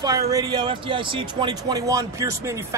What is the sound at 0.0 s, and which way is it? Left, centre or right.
Speech, centre.